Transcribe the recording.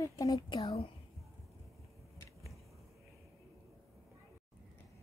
We're gonna go.